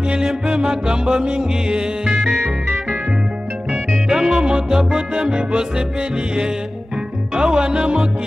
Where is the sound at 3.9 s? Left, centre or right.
Centre.